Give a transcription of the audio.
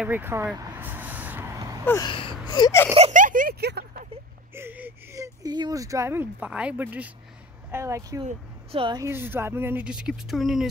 Every car. He was driving by, but just like he was, so he's driving and he just keeps turning his.